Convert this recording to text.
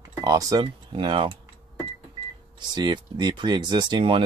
Awesome. Now, see if the pre-existing one